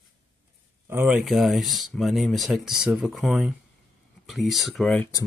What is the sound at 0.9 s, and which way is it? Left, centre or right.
Speech, centre.